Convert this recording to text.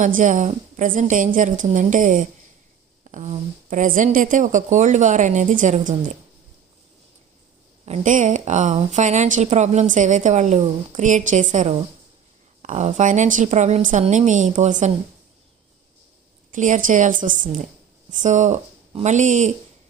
మధ్య ప్రజెంట్ ఏం జరుగుతుందంటే, ప్రజెంట్ అయితే ఒక కోల్డ్ వార్ అనేది జరుగుతుంది. అంటే ఫైనాన్షియల్ ప్రాబ్లమ్స్ ఏవైతే వాళ్ళు క్రియేట్ చేశారో, ఆ ఫైనాన్షియల్ ప్రాబ్లమ్స్ అన్నీ మీ పర్సన్ క్లియర్ చేయాల్సి వస్తుంది. సో మళ్ళీ.